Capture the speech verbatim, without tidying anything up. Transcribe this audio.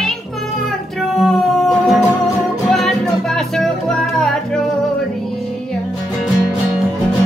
Encontró cuando pasó cuatro días.